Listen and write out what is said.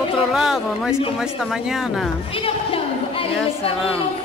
Otro lado, no es como esta mañana. Ya se va.